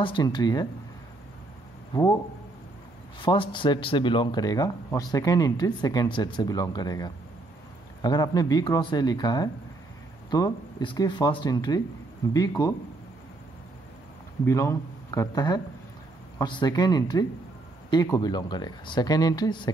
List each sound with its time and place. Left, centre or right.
0.0 s speech: centre
3.2 s speech: centre
14.4 s speech: centre